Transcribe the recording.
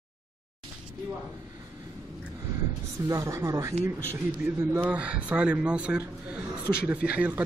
بسم الله الرحمن الرحيم. الشهيد بإذن الله سالم ناصر استشهد في حي القرية.